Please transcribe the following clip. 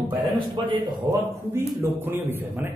Balanced budget হওয়া খুবই লক্ষণীয় বিষয়, মানে।